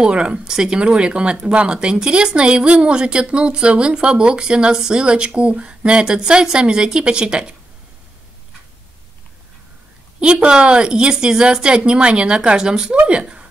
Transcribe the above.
С этим роликом вам это интересно, и вы можете ткнуться в инфобоксе на ссылочку на этот сайт, сами зайти почитать. Ибо если заострять внимание на каждом слове,